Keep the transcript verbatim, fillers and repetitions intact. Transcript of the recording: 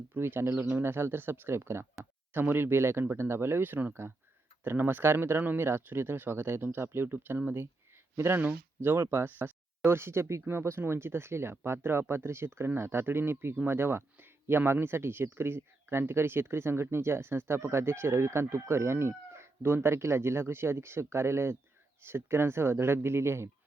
पूर्वी चॅनलवर नवीन असाल तर सबस्क्राईब करा, समोरील bell icon button दाबायला विसरू नका. तर नमस्कार मित्रांनो, मी राज सूर्यथळ, स्वागत आहे तुमचं आपल्या यूट्यूब चॅनलमध्ये. मित्रांनो, जवळपास या वर्षीच्या पीक विम्यापासून वंचित असलेल्या पात्र अपात्र शेतकऱ्यांना तातडीने पीक विमा द्यावा या मागणीसाठी शेतकरी क्रांतिकारी शेतकरी संघटनेच्या संस्थापक अध्यक्ष रविकांत तुपकर यांनी दोन तारखेला जिल्हा कृषी अधीक्षक कार्यालयात शेतकऱ्यांसह धडक दिलेली आहे.